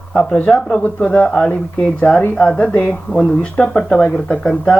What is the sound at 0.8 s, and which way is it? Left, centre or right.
Speech, left.